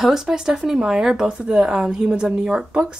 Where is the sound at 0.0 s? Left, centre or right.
Centre.